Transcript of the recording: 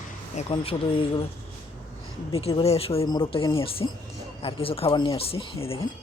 এখন শুধু এইগুলো বিক্রি করে এসে ওই মোরগটাকে নিয়ে আসছি, আর কিছু খাবার নিয়ে আসছি। এই দেখেন।